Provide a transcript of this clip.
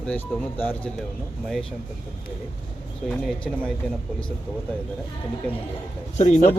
ಪ್ರದೇಶದವನು, ಧಾರ್ ಜಿಲ್ಲೆಯವನು ಮಹೇಶ್ ಅಂತಂತ ಹೇಳಿ. ಸೊ ಇನ್ನೂ ಹೆಚ್ಚಿನ ಮಾಹಿತಿಯನ್ನು ಪೊಲೀಸರು ತಗೋತಾ ಇದ್ದಾರೆ. ತನಿಖೆ ಮುಂದುವರಿತಾ ಇದೆ. ಸರ್, ಇನ್ನೊಬ್ಬ.